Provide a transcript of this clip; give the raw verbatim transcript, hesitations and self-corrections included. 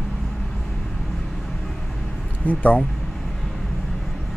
Então.